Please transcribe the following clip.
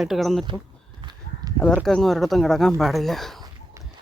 ആയിട്ട് കിടന്നിട്ടും അവർക്കങ്ങ് ഒരിടത്തും കിടക്കാൻ പാടില്ല.